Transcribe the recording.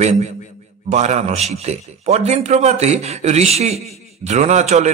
বারাণসীতে। পরদিন প্রভাতে ঋষি দ্রোণাচলের